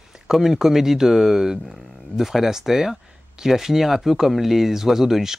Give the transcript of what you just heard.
Comme une comédie de Fred Astaire, qui va finir un peu comme Les Oiseaux de.